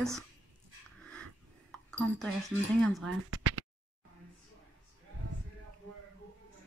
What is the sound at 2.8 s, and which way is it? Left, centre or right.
Speech, centre.